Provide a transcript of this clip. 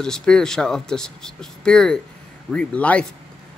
The Spirit shall of the Spirit reap life.